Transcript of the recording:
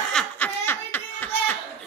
We did that.